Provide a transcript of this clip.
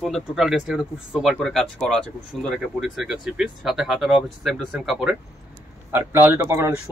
Total ড্রেসটা কিন্তু খুব সোবার করে কাজ করা আছে, খুব সুন্দর একটা বুটিক্সের একটা থ্রি পিস, সাথে হাতানো হবে same to same কাপড়ের। আর প্লাজোটা পাবেন অনেক।